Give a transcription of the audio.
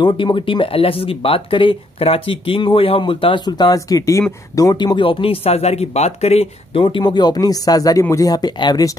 दोनों टीमों की टीम एनालिसिस की बात करें, कराची किंग हो या मुल्तान सुल्तान की टीम, दोनों टीमों की ओपनिंग साझेदारी की बात करें, दोनों टीमों की ओपनिंग साझेदारी मुझे यहाँ पे एवरेज।